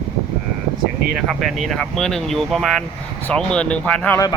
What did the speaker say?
เสียงดีนะครับแบรนด์นี้นะครับมือหนึ่งอยู่ประมาณ 21,500 บาท